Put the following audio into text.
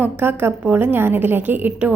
3/4 കപ്പോളം ഞാനിതിലേക്ക് ഇട്ട്.